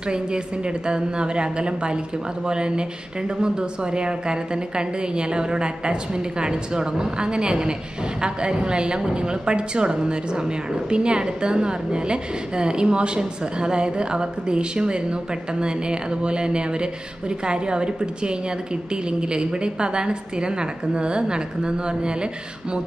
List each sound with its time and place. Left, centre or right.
0.8 s a woman's voice: right